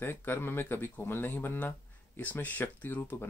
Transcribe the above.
हैं, कर्म में कभी कोमल नहीं बनना, इसमें शक्ति रूप बनना।